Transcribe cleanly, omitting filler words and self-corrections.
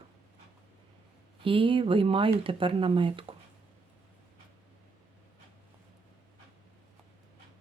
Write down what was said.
І виймаю тепер наметку.